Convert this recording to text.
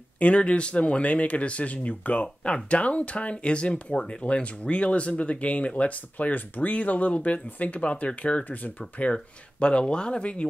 Introduce them. When they make a decision, you go. Now, downtime is important. It lends realism to the game. It lets the players breathe a little bit and think about their characters and prepare. But a lot of it you